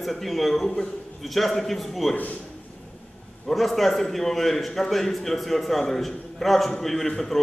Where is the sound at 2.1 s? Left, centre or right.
Left.